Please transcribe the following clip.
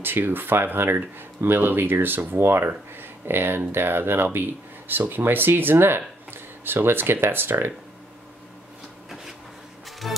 To 500 milliliters of water, and then I'll be soaking my seeds in that. So let's get that started.